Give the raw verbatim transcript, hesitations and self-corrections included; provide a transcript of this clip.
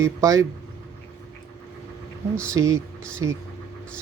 Five, six, six.